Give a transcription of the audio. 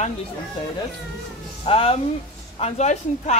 Umfeldes. An solchen Tagen.